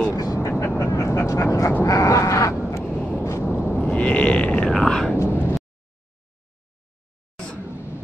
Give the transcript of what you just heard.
Yeah.